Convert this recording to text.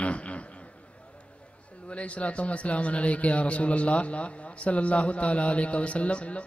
सल्लल्लाहु अलैहि वसल्लम या रसूल अल्लाह सल्लल्लाहु तआला अलैहि वसल्लम।